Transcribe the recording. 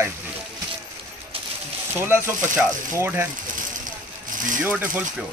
50, 1650 code है। Beautiful pure.